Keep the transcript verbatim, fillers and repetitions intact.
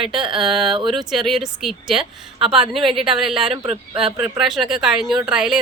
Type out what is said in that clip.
ആയിട്ട് ഒരു ചെറിയൊരു സ്കിറ്റ്. അപ്പോൾ അതിന് വേണ്ടിയിട്ട് അവരെല്ലാവരും പ്രിപ്പറേഷനൊക്കെ കഴിഞ്ഞു, ട്രയൽ.